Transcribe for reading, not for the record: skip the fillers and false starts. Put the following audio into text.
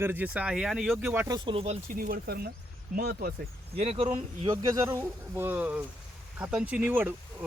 गरजेचं आहे आणि योग्य वॉटर सोल्युबलची निवड करणं महत्त्वाचं आहे, जेणेकरून योग्य जर खतांची निवड.